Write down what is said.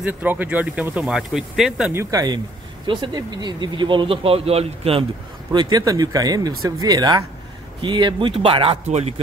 Fazer troca de óleo de câmbio automático, 80 mil km. Se você dividir o valor do óleo de câmbio por 80 mil km, você verá que é muito barato o óleo de câmbio.